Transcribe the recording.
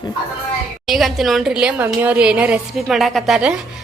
ಈಗಂತ ನೋಡ್ರಿ, ಮಮ್ಮಿ ಅವ್ರು ಏನೋ ರೆಸಿಪಿ ಮಾಡಾಕತ್ತಾರ.